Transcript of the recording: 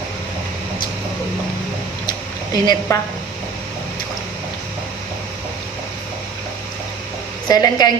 Init pa. Selen, kain.